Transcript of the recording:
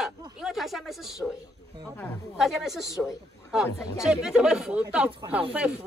因为它下面是水，它下面是水，哦，所以变成会浮动，会浮。